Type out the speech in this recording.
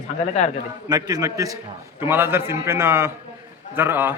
सांगायला काय हरकत आहे? नक्कीच नक्कीच. तुम्हाला जर सिनपेन जर